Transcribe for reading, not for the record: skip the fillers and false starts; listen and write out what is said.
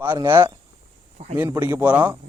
பாருங்க, மீன் பிடிக்க போகிறோம்.